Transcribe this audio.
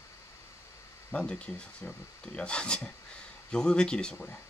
なんで警察呼ぶって。いや、だって、呼ぶべきでしょ、これ。